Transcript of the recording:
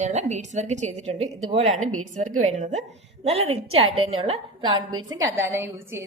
Beads work ചെയ്തിട്ടുണ്ട്. ഇതുപോലാണ് beads work വരുന്നത്. നല്ല റിച്ച് ആയിട്ട് തന്നെയുള്ള റൗണ്ട് ബീഡ്സും കതാന യൂസ് ചെയ്ത്.